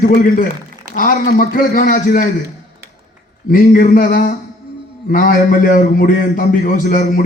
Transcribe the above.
கொள்கின்றேன். காரணம், மக்களுக்கான ஆட்சி தான் இது. நீங்க இருந்தால் தான் நான் எம்எல்ஏ இருக்க முடியும், என் தம்பி கவுன்சிலர் இருக்க முடியும்.